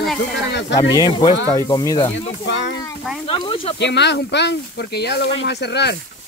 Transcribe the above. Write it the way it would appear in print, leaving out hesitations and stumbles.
También puesta y comida. No mucho. ¿Quién más? Un pan, porque ya lo vamos a cerrar.